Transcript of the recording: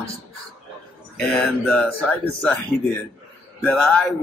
And so I decided that I